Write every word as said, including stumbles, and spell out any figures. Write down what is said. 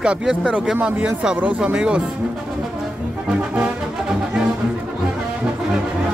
Capiés, pero queman bien sabroso, amigos.